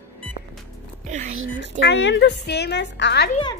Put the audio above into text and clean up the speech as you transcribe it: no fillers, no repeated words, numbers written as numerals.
I am the same as Arya.